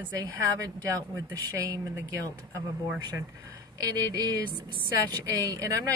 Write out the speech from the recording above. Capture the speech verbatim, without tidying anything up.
They haven't dealt with the shame and the guilt of abortion. And it is such a, and I'm not